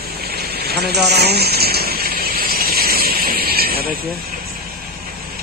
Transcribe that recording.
दिखाने जा रहा हूँ। देखिए।